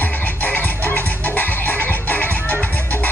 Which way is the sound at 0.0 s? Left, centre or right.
Left.